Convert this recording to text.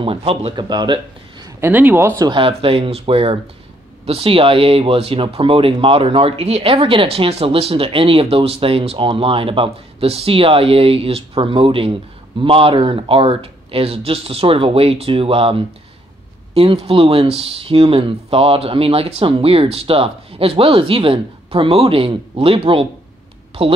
Went public about it. And then you also have things where the CIA was, promoting modern art. If you ever get a chance to listen to any of those things online about the CIA is promoting modern art as just a sort of a way to influence human thought, I mean, like, it's some weird stuff, as well as even promoting liberal